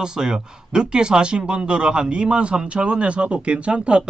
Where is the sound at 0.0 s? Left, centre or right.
Centre.